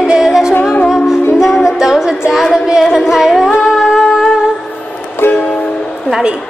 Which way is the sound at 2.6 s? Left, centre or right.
Centre.